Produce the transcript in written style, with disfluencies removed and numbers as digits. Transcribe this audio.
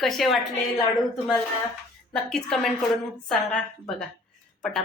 कसे वाटले लाडू तुम्हाला नक्कीच कमेंट करून सांगा. बघा. पटा.